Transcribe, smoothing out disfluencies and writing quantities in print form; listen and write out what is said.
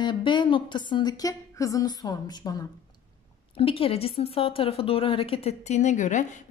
B noktasındaki hızını sormuş bana. Bir kere cisim sağ tarafa doğru hareket ettiğine göre.